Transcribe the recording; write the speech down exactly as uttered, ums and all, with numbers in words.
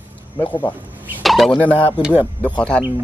ไม่ครบอ่ะ แต่วันนี้นะฮะเพื่อนๆเดี๋ยวขอทาน